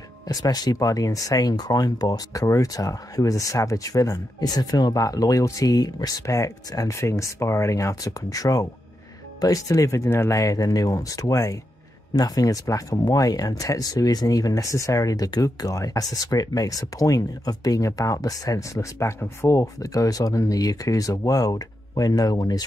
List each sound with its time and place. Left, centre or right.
0.3 s speech: left